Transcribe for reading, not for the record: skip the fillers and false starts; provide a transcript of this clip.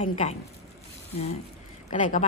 Thanh cảnh. Đấy. Cái này các bạn.